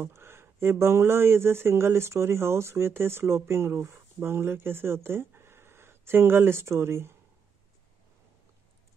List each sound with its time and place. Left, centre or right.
0.0 s speech: right